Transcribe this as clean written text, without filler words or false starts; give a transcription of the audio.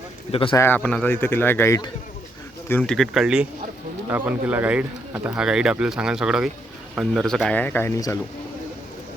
इथं कसं आहे, आपण आता इथं केलं आहे गाईड, तिथून तिकीट काढली, तर आपण केला गाईड. आता हा गाईड आपल्याला सांगा सगळं काही अंदरचं काय आहे काय नाही चालू.